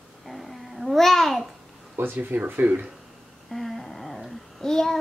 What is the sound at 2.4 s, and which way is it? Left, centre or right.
Speech, right.